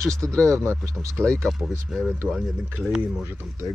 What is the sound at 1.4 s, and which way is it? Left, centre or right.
Speech, centre.